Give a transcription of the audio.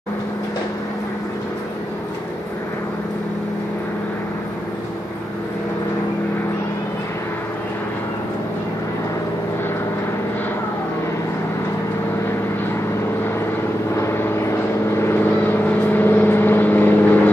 (no speech)